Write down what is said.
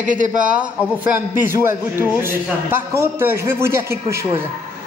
Inquiétez pas, on vous fait un bisou à vous tous. Par contre, je vais vous dire quelque chose.